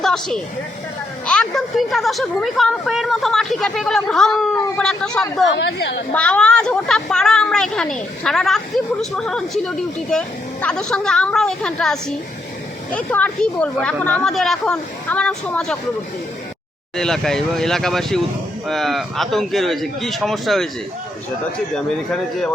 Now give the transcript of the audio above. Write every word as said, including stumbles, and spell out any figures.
দশে, একদম তিনটা দশে ভূমিকম্পের মতো মাটি কেঁপে গেল, ভ্রম করে একটা শব্দ, আওয়াজ, ওটা পাড়া। আমরা এখানে সারা রাত্রি পুলিশ প্রশাসন ছিল ডিউটিতে, তাদের সঙ্গে আমরাও এখানটা আছি। এই তো, আর কি বলবো এখন আমাদের এখন আমার নাম সোমা চক্রবর্তী। এলাকায় এবং এলাকাবাসী উত- আহ, আতঙ্কে রয়েছে, কি সমস্যা হয়েছে? সেটা হচ্ছে ড্যামের এখানে যে।